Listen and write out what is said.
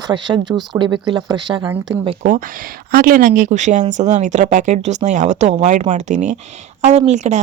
ಫ್ರೆಶಾಗಿ juice ಕುಡಿಬೇಕು, ಇಲ್ಲ ಫ್ರೆಶಾಗಿ ಹಣ್ಣು ತಿನ್ನಬೇಕು. ಆಗಲೇ ನನಗೆ ಖುಷಿ ಅನ್ಸೋದು. ನಾನು ಈ ಥರ ಪ್ಯಾಕೆಟ್ ಜ್ಯೂಸ್ನ ಯಾವತ್ತೂ ಅವಾಯ್ಡ್ ಮಾಡ್ತೀನಿ. ಅದಾದ್ಮೇಲೆ ಈ ಕಡೆ.